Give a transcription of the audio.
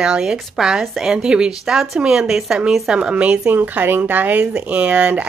AliExpress, and they reached out to me and they sent me some amazing cutting dies, and I